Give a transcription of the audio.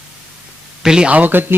પેલી આ વખતની.